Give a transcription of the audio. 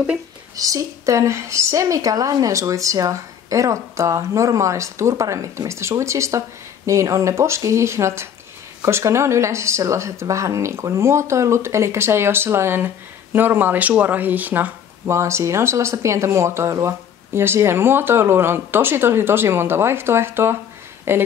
Sitten se, mikä lännensuitsia erottaa normaalista turparemmittomista suitsista, niin on ne poskihihnat, koska ne on yleensä sellaiset vähän niin kuin muotoillut, eli se ei ole sellainen normaali suora hihna, vaan siinä on sellaista pientä muotoilua. Ja siihen muotoiluun on tosi tosi tosi monta vaihtoehtoa. Eli